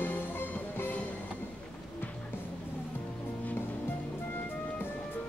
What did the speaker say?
(no speech)